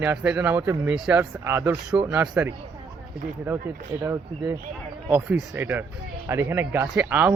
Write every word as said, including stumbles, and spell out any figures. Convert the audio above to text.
নার্সারিটার নাম হচ্ছে মেসার্স আদর্শ নার্সারি। এই যে সেটা হচ্ছে, এটা হচ্ছে যে অফিস এটার। আর এখানে গাছে আম।